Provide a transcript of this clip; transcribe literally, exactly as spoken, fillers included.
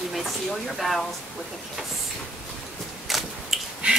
You may seal your vows with a kiss.